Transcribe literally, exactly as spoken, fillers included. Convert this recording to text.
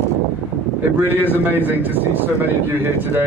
It really is amazing to see so many of you here today.